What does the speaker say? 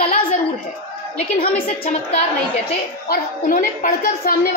कला जरूर है, लेकिन हम इसे चमत्कार नहीं कहते। और उन्होंने पढ़कर सामने।